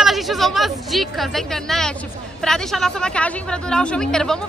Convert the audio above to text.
A gente usou umas dicas da internet pra deixar nossa maquiagem pra durar o show inteiro. Vamos